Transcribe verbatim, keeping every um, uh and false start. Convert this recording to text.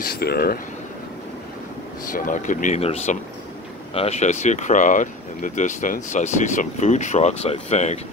There. So that could mean there's some... Actually, I see a crowd in the distance. I see some food trucks, I think.